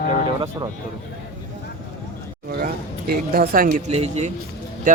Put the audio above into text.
आपल्या व्हिडिओला सुरुवात करू. बघा, 1.10 सांगितले हिचे. त्या.